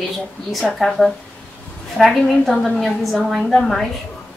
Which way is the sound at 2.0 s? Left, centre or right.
Centre.